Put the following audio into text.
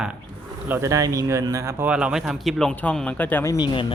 เราจะได้มีเงินนะครับ เพราะว่าเราไม่ทำคลิปลงช่องมันก็จะไม่มีเงิน